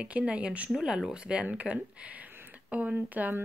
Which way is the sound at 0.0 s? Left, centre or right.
Right.